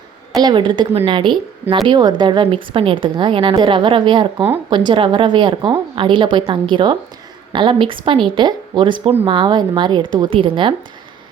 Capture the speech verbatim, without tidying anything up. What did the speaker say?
மேலே விடுறதுக்கு முன்னாடி நிறைய ஒரு தடவை மிக்ஸ் பண்ணி எடுத்துக்கோங்க. ஏன்னா ரவை ரவையாக இருக்கும், கொஞ்சம் ரவை ரவையாக இருக்கும், அடியில் போய் தங்கிரும். நல்லா மிக்ஸ் பண்ணிவிட்டு ஒரு ஸ்பூன் மாவை இந்த மாதிரி எடுத்து ஊற்றிடுங்க.